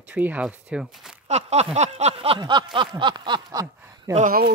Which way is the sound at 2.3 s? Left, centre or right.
Right.